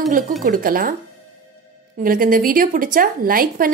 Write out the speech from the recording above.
உங்களுக்கும் கொடுக்கலாம். உங்களுக்கு இந்த வீடியோ பிடிச்சா லைக் பண்ணுங்க.